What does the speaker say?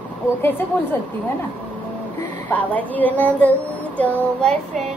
वो कैसे भूल सकती हूँ, है ना? पावभाजी बना दो। तो बाय फ्रेंड।